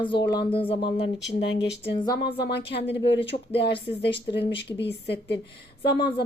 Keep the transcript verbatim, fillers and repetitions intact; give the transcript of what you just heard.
Zorlandığın zamanların içinden geçtin. Zaman zaman kendini böyle çok değersizleştirilmiş gibi hissettin. Zaman zaman.